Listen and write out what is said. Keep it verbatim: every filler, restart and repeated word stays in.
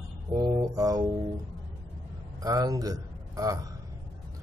ओ औ अंग आह।